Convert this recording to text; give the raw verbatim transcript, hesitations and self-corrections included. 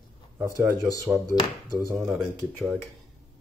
After I just swapped the, those on, I didn't keep track.